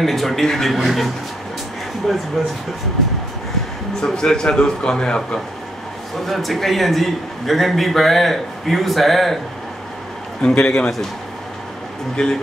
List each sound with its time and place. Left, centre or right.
0.0 s a man's voice: centre
4.0 s a man's voice: centre
6.2 s a man's voice: centre
10.4 s a man's voice: centre
12.2 s a man's voice: centre